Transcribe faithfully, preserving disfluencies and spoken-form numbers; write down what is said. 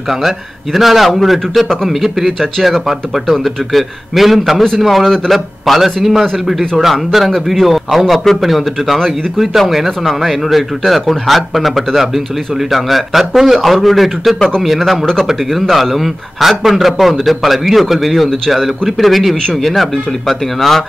இருக்காங்க. இதனால அவங்களுடைய ட்விட்டர் பக்கம் மிகப்பெரிய சர்ச்சையாக பார்த்துப்பட்டு வந்துட்டு இருக்கு. மேலும் தமிழ் சினிமா உலகத்துல பல சினிமா செலிபிரிட்டிஸோட அந்தரங்க வீடியோ அவங்க அப்லோட் பண்ணி வந்துட்டு இருக்காங்க. இது குறித்து அவங்க என்ன சொன்னாங்கன்னா, என்னுடைய Twitter account hack பண்ணப்பட்டது அப்படின்னு சொல்லி சொல்லிட்டாங்க. தற்போது அவர்களுடைய ட்விட்டர் பக்கம் என்னதான் முடக்கப்பட்டு இருந்தாலும் ஹேக் பண்றப்ப வந்துட்டு பல வீடியோக்கள் வெளியே வந்துச்சு. அதுல குறிப்பிட வேண்டிய விஷயம் என்ன அப்படின்னு சொல்லி பாத்தீங்கன்னா,